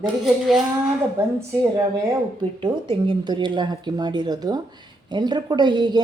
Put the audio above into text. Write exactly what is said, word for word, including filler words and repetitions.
ಗರಿ ಗರಿಯಾದ ಬನ್ಸಿ ರವೆ ಉಪ್ಪಿಟ್ಟು, ತೆಂಗಿನ ತುರಿ ಎಲ್ಲ ಹಾಕಿ ಮಾಡಿರೋದು. ಎಲ್ಲರೂ ಕೂಡ ಹೀಗೆ.